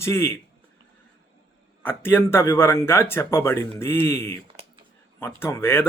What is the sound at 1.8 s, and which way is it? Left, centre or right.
Speech, centre.